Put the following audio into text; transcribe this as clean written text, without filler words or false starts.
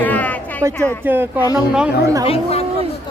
ไปเจอก็น้องๆ รุ่นน่ะ โอ้ย